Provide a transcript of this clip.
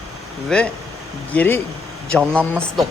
Ve geri canlanması da.